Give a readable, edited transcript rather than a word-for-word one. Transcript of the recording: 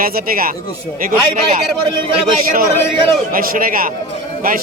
1000 টাকা, 2100 টাকা, 2100, 2200 টাকা, 22।